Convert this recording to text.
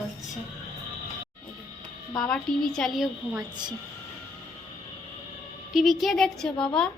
হচ্ছে বাবা টিভি চালিয়ে ঘুমাচ্ছে। টিভি কে দেখছে বাবা?